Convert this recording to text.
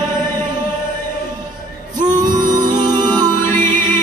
Voeli.